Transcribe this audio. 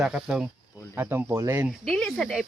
Sa katong atong pollen. Dili sad ay.